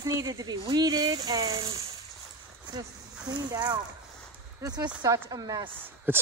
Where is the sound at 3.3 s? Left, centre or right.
Centre.